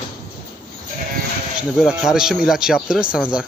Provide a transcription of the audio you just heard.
Şimdi böyle karışım ilaç yaptırırsanız.